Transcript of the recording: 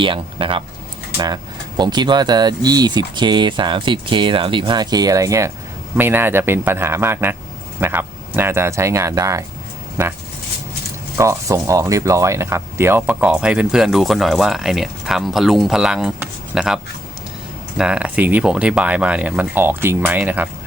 ยงนะครับ นะผมคิดว่าจะ 20K 30K 35K อะไรเงี้ยไม่น่าจะเป็นปัญหามากนะครับ น่าจะใช้งานได้ นะ ก็ส่งออกเรียบร้อยนะครับ เดี๋ยวประกอบให้เพื่อนๆดูกันหน่อยว่าไอเนี่ยทำพลุงพลังนะครับ นะสิ่งที่ผมอธิบายมาเนี่ยมันออกจริงไหมนะครับ